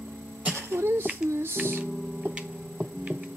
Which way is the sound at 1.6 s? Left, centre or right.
Right.